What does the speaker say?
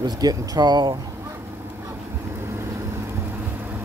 Was getting tall.